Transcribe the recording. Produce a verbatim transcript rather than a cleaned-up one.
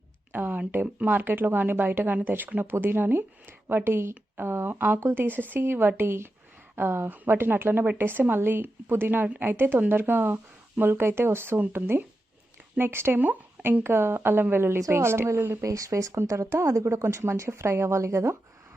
అంటే మార్కెట్లో కానీ బయట కానీ తెచ్చుకున్న పుదీనాని వాటి ఆకులు తీసేసి వాటి వాటిని అట్లనే పెట్టేస్తే మళ్ళీ పుదీనా అయితే తొందరగా మొలకైతే వస్తూ ఉంటుంది. నెక్స్ట్ ఏమో ఇంకా అల్లం వెల్లుల్లి పేస్ట్. అల్లం వెల్లుల్లి పేస్ట్ వేసుకున్న తర్వాత అది కూడా కొంచెం మంచిగా ఫ్రై అవ్వాలి కదా.